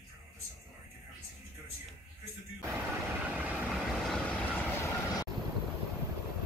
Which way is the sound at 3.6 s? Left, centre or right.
Centre.